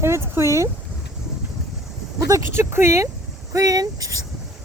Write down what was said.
Evet Queen. Bu da küçük Queen. Queen.